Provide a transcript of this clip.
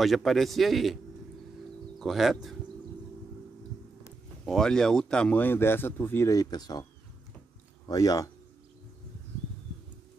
Pode aparecer aí, correto? Olha o tamanho dessa tuvira aí, pessoal. Olha, ó.